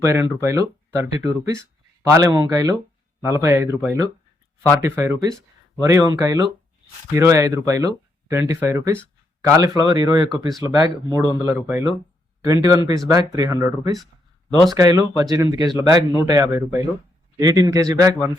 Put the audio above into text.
32 రూపాయలు, 32 రూపీస్. పాలెం వంకాయలు 45 రూపాయలు, 45 రూపీస్. వరి వంకాయలు 25 రూపాయలు, 25 రూపీస్. కాలీఫ్లవర్ 21 పీసుల బ్యాగ్ 300 రూపాయలు, 21 piece bag 300 rupees. దోసకాయలు 18 కేజీల బ్యాగ్ 150 రూపాయలు, 18 kg bag 1.